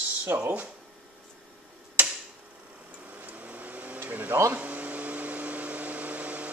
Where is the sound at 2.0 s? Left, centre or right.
Right.